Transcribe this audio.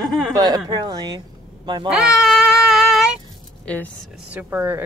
But apparently, my mom is super